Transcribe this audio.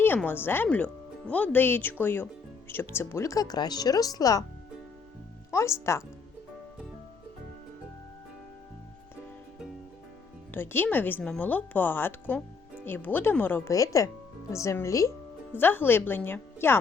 Залиємо землю водичкою, щоб цибулька краще росла. Ось так. Тоді ми візьмемо лопатку і будемо робити в землі заглиблення, ямку.